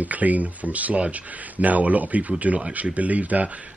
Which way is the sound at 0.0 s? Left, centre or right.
Right.